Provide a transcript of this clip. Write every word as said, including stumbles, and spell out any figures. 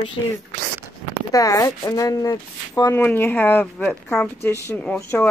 She's that, and then it's fun when you have competition, will show.